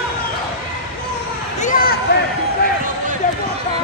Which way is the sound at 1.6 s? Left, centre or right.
Left.